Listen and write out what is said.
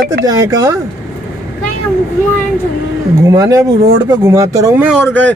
तो जाए कहाँ घुमाने? अब रोड पे घुमाता रहूं मैं। और गए।